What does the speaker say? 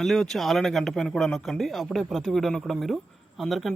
మళ్ళీ వచ్చే ఆలనే గంట పైన కూడా నొక్కండి. అప్పుడే ప్రతి వీడియోను కూడా మీరు అందరికంటే.